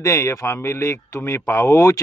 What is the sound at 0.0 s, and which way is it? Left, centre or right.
Speech, left.